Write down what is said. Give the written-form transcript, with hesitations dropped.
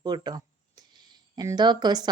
കേട്ടോ. എന്തൊക്കെ.